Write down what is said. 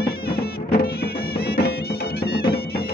(no speech)